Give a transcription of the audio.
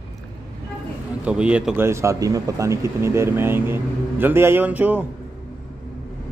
तो भाई ये तो गए शादी में, पता नहीं कितनी देर में आएंगे। जल्दी आइए वंशु।